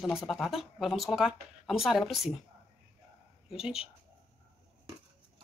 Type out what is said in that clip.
Da nossa batata. Agora vamos colocar a mussarela por cima. Viu, gente?